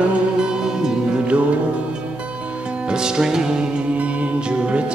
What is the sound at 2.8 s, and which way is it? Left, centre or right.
Speech, centre.